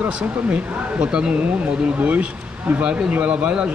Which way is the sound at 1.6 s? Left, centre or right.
Right.